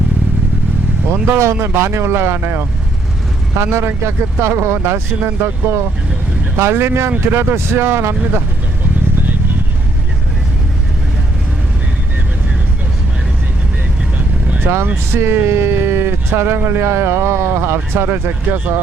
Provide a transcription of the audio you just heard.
온도가 오늘 많이 올라가네요. 하늘은 깨끗하고 날씨는 덥고 달리면 그래도 시원합니다. 잠시 촬영을 위하여 앞차를 제껴서.